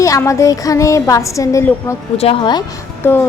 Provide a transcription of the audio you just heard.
আমাদের এখানে বাস স্ট্যান্ডে লোকনাথ পূজা হয়, তো।